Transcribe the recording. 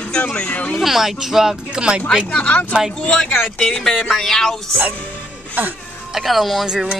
Look at my truck. Look at my big. I'm so cool. I got a tanning bed in my house. I got a laundry room.